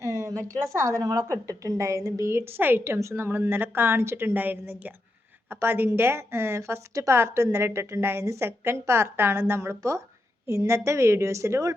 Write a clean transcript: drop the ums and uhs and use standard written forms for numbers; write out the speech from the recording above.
മറ്റുള്ള സാധനങ്ങളൊക്കെ ഇട്ടിട്ടുണ്ടായിരുന്നു. ബീഡ്സ് ഐറ്റംസ് നമ്മൾ ഇന്നലെ കാണിച്ചിട്ടുണ്ടായിരുന്നില്ല. അപ്പോൾ അതിന്റെ ഫസ്റ്റ് പാർട്ട് ഇന്നലെ ഇട്ടിട്ടുണ്ടായിരുന്നു. സെക്കൻഡ് പാർട്ടാണ് നമ്മളിപ്പോൾ ഇന്നത്തെ വീഡിയോസിൽ.